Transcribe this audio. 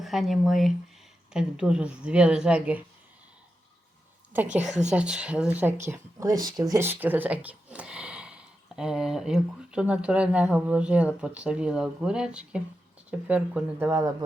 Kochani moi, tak dużo, z dwie leżagi, takich leżaki, łyżki, leżaki. Jogurtu naturalnego włożyła, podsolila ogóreczki, szczepiorku nie dawała, bo